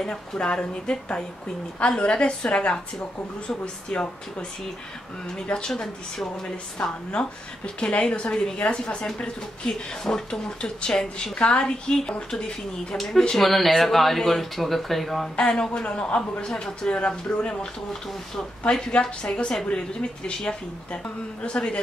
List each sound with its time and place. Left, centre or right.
0.0 s speech: centre
0.5 s a woman's voice: left
5.5 s a woman's voice: left
6.8 s a woman's voice: left
12.9 s speech: centre
15.3 s a woman's voice: left
16.4 s speech: centre
16.9 s a woman's voice: left
18.6 s a woman's voice: left